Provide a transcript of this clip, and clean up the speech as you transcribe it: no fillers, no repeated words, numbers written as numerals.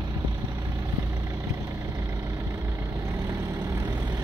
(no speech)